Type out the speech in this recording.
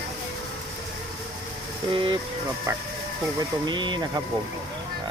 ปึ๊บเราปักธูปไว้ตรงนี้นะครับผม